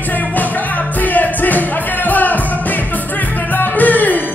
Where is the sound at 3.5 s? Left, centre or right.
Left.